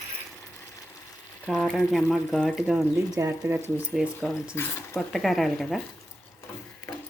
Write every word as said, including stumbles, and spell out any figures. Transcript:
కారం యమ్మ ఘాటుగా ఉంది, జాగ్రత్తగా చూసి వేసుకోవాల్సింది. కొత్త కారాలు కదా.